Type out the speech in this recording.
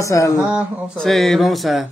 Ajá, vamos a. Sí, vamos a.